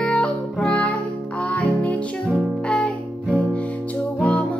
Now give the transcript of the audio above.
Alright, I need you, baby, to warm.